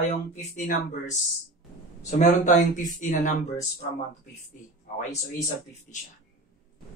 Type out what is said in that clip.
Tayong 50 numbers. So, meron tayong 50 na numbers from 1 to 50. Okay? So, A sub 50 siya.